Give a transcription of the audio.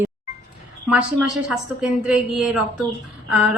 মাসে মাসে স্বাস্থ্যকেন্দ্রে গিয়ে রক্ত।